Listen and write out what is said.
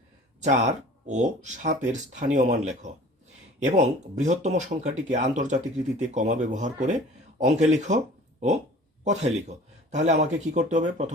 4 ও 7-এর স্থানীয় মান লেখো এবং বৃহত্তম সংখ্যাটিকে আন্তর্জাতিক রীতিতে কমা ব্যবহার করে অঙ্কে লিখো ও কথায় লিখো। তাহলে আমাকে কি করতে হবে? প্রথম